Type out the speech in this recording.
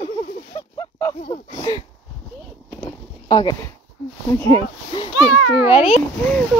Okay. Okay. You ready?